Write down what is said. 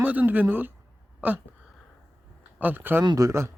Doyurmadın beni oğlum. Al. Al karnını doyur al.